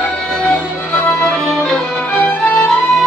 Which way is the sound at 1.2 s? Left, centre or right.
Centre.